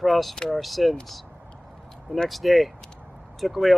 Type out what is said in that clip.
Cross for our sins. The next day, took away